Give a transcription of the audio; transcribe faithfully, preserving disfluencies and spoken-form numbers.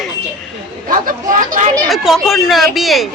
ওই কখন আহ, বিয়ে?